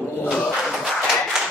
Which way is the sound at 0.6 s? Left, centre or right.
Centre.